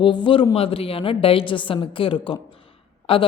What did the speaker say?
ஒவ்வொரு மாதிரியான டைஜஷனுக்கு இருக்கும்.